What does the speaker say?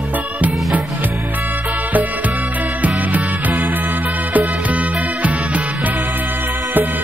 (no speech)